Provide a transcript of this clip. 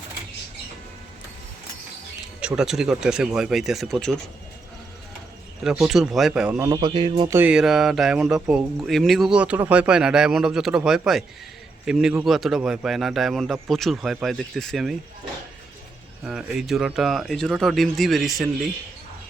ছোটাছুটি করতেছে, ভয় পাইতেছে প্রচুর। এরা প্রচুর ভয় পায়, অন্যান্য পাখির মতোই এরা ডায়মন্ড আপ এমনি ঘুঘু অতটা ভয় পায় না, ডায়মন্ড আপ যতটা ভয় পায় এমনি ঘুঘু অতটা ভয় পায় না। ডায়মন্ড আপ প্রচুর ভয় পায় দেখতেছি আমি। এই জোড়াটাও ডিম দিবে রিসেন্টলি।